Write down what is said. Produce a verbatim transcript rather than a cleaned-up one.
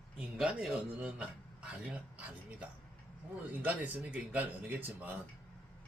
인간의 언어는 아니, 아닙니다. 물론 인간이 있으니까 인간의 언어겠지만.